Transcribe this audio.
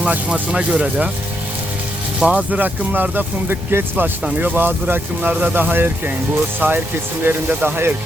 Anlaşmasına göre de bazı rakımlarda fındık geç başlanıyor, bazı rakımlarda daha erken. Bu sahil kesimlerinde daha erken.